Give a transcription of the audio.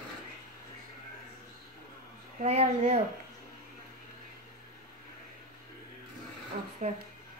What I gotta do? Oh, square.